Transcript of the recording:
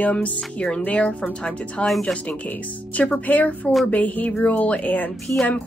Here and there from time to time, just in case. To prepare for behavioral and PM.